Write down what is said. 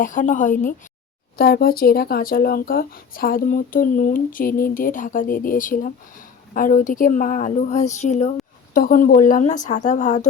দেখানো হয়নি। তারপর চেরা কাঁচা লঙ্কা, স্বাদ মতো নুন, চিনি দিয়ে ঢাকা দিয়ে দিয়েছিলাম। আর ওদিকে মা আলু ভাজছিল। তখন বললাম না সাদা ভাত।